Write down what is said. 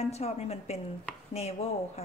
ชอบนี่มันเป็น navel ค่ะ